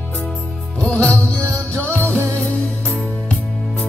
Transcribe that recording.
Ó ha'u-nia doben.